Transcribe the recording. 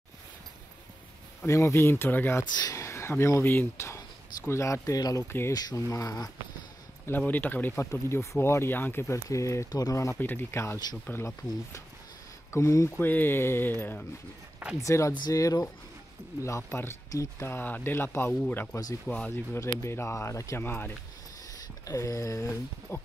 Abbiamo vinto ragazzi, abbiamo vinto. Scusate la location, ma l'avevo detto che avrei fatto video fuori anche perché torno da una partita di calcio per l'appunto. Comunque 0-0, la partita della paura quasi quasi verrebbe da chiamare. Ho